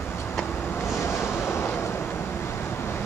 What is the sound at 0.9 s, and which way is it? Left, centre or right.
Vehicle, left.